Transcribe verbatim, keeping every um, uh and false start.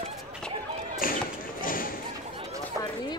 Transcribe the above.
Arriba.